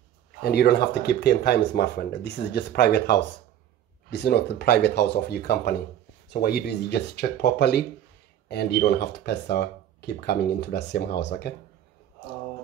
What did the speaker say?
And you don't have to keep 10 times, my friend. This is just private house. This is not the private house of your company. So what you do is you just check properly, and you don't have to pester, keep coming into the same house, okay?